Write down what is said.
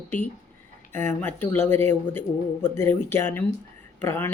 മറ്റുള്ളവരെ ഉപദ്രവിക്കാനും പ്രാണി.